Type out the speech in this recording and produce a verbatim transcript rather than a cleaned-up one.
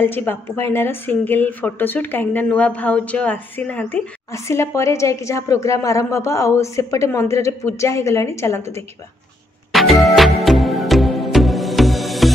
ଚାଲିଛି Bapu ଭାଇନାର single photoshoot, କାହିଁକିନା ନୂଆ ଭାଉଜ ଆସିନାହାନ୍ତି। ଆସିଲା ପରେ ଯାଇକି ଯାହା ପ୍ରୋଗ୍ରାମ ଆରମ୍ଭ ହେବ। ଆଉ ସେପଟେ ମନ୍ଦିରରେ ପୂଜା ହେଇଗଲାଣି, ଚାଲନ୍ତୁ ଦେଖିବା।